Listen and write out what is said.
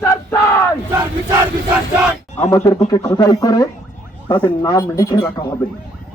আমাদের বুকে খোদাই করে তাদের নাম লিখে রাখা হবে।